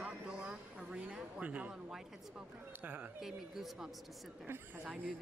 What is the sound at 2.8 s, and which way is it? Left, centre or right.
Speech, right.